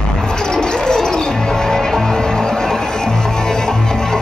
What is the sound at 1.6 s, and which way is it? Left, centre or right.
Music, centre.